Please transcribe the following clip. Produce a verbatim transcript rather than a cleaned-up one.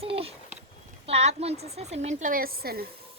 Cloth ముంచేసి సిమెంట్లో వేస్తాను.